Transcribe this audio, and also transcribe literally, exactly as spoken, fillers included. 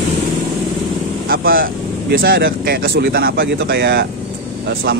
Apa biasa ada kayak kesulitan apa gitu kayak eh, selama